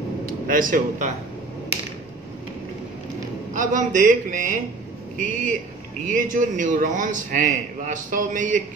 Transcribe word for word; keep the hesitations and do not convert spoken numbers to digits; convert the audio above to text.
ऐसे होता है। अब हम देख लें कि ये जो न्यूरॉन्स हैं वास्तव में ये।